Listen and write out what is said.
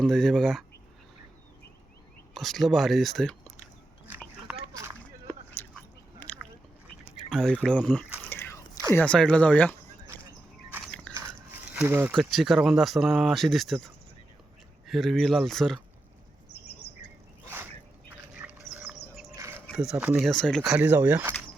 हे बघा कसलं भारी दिसतंय. इकडं आपण ह्या साईडला जाऊया. हे बघा, कच्ची करवंद असताना अशी दिसतात, हिरवी लालसर. तसं आपण ह्या साईडला खाली जाऊया.